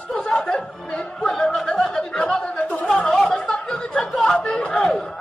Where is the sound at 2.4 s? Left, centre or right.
Left.